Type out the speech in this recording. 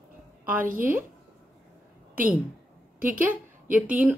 और ये 3, ठीक है, ये 3।